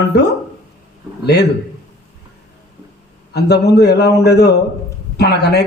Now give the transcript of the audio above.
అంటూ లేదు. అంతకుముందు ఎలా ఉండేదో మనకు అనేక.